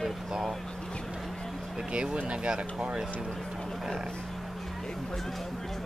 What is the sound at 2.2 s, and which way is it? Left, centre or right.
Speech, right.